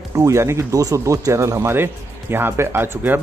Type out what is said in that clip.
2 यानी कि 202 चैनल हमारे यहाँ पे आ चुके हैं।